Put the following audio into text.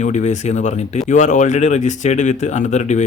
New device എന്ന് പറഞ്ഞിട്ട് "You are already registered with another device."